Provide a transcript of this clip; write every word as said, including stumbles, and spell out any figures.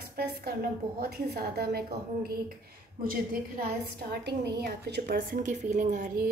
Express करना बहुत ही ज़्यादा मैं कहूँगी मुझे दिख रहा है स्टार्टिंग में ही आपके जो पर्सन की फीलिंग आ रही है।